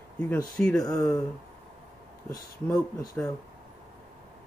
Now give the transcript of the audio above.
You can see the smoke and stuff.